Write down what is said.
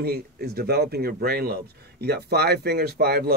He is developing your brain lobes. You got 5 fingers, 5 lobes.